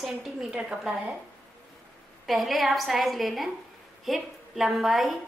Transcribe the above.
Centimetre कपड़ा है। पहले आप साइज ले लें, हिप लंबाई।